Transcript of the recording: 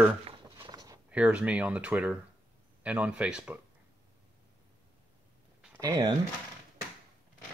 Here's me on the Twitter and on Facebook. And